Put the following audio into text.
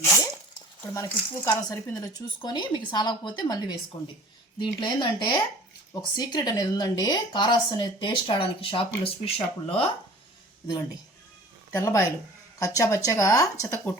ఇప్పుడు మనకి ఉప్పు కారం సరిపోయిందో చూసుకొని మీకు సాలకపోతే మళ్ళీ వేసుకోండి. దీంట్లో ఏంటంటే ఒక సీక్రెట్ అనేది ఉందండి, కారాస్ అనేది టేస్ట్ రావడానికి షాపుల్లో, స్వీట్ షాపుల్లో. ఇదిగోండి తెల్లబాయలు కచ్చా పచ్చగా చెత్త కొట్టు.